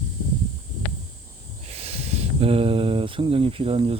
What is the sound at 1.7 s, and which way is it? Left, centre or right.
Speech, right.